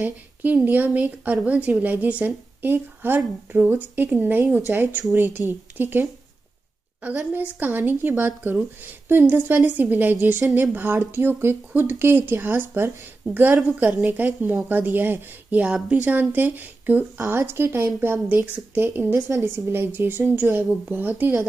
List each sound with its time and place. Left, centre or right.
0.0 s a woman's voice: right